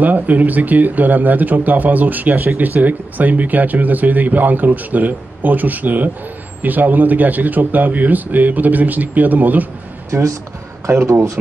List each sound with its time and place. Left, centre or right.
0.0 s speech: right
10.1 s speech: right
10.9 s speech: right